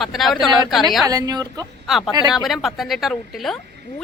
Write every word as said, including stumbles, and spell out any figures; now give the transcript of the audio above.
പത്തനാപുരത്തുള്ളവർക്കറിയാം. കലഞ്ഞൂർക്കും. ആ, പത്തനാപുരം പത്തനംതിട്ട റൂട്ടില്.